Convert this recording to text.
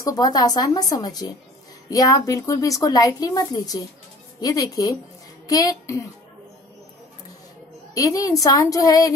इसको बहुत आसान मत समझिए या आप बिल्कुल भी इसको लाइटली मत लीजिए। ये देखिए कि यानी इंसान जो है।